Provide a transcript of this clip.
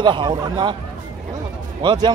个好人啊！我要这样。